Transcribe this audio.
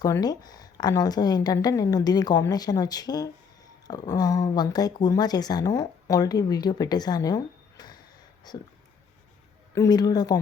And also ఏంటంటే నేను దీని కాంబినేషన్ వచ్చి వంకాయ కూర్మా చేశాను. ఆల్రెడీ వీడియో పెట్టేశాను. సో మీరు కూడా.